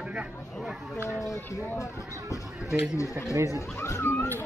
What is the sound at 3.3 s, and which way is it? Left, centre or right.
Speech, right.